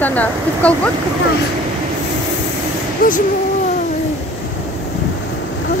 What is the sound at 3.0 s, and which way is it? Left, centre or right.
Speech, left.